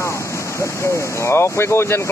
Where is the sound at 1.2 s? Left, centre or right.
Left.